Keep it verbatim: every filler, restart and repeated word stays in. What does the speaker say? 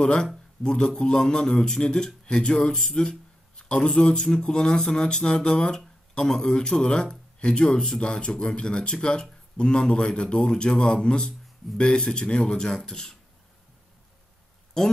Olarak burada kullanılan ölçü nedir? Hece ölçüsüdür. Aruz ölçüsünü kullanan sanatçılar da var ama ölçü olarak hece ölçüsü daha çok ön plana çıkar. Bundan dolayı da doğru cevabımız B seçeneği olacaktır.